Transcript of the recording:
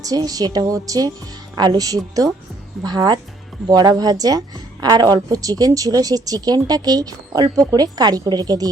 সেটা হচ্ছে আলু সিদ্ধ, ভাত, বড়া ভাজা আর অল্প চিকেন ছিল, সেই চিকেনটাকেই অল্প করে কারি করে রেখে দিই।